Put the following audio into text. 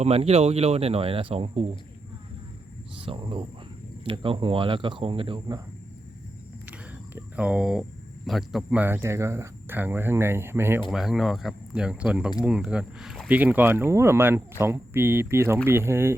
ประมาณกิโลกิโลหน่อยๆนะ2 ภู2 โล แล้วก็หัวแล้วก็โครงกระดูกเนาะ เอาผักตบมาแกก็ขังไว้ข้างในไม่ให้ออกมาข้างนอกครับ อย่างส่วนผักบุ้งแต่ก่อนปีกันก่อนโอ้ประมาณ2 ปีปี2 ปีให้